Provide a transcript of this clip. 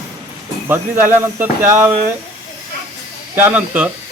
बदली झाल्यानंतर त्यानंतर.